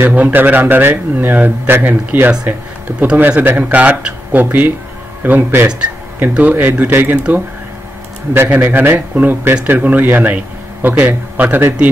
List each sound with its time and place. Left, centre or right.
0.0 s speech: right